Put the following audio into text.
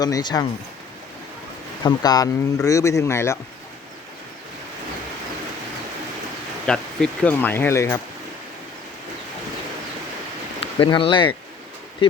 ตอนนี้ช่าง ทำการรื้อไปถึงไหนแล้ว จัดฟิตเครื่องใหม่ให้เลยครับ เป็นคันแรก ที่